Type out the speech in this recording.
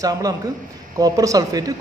Example നമുക്ക് copper sulphate,